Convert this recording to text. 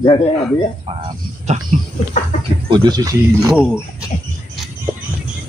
Ya, ya, ya. Mantap. Bojo Susilo.